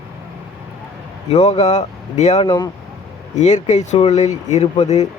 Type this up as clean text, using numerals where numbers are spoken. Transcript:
யோகா, தியானம், இயற்கை சூழலில் இருப்பது.